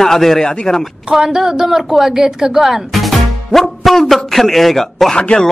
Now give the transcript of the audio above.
Adeeray, adigana. Qoondada dumarku waa geedka go'an. War bal dadkan eega oo xaggee.